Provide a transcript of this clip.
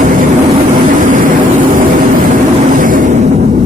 (no speech)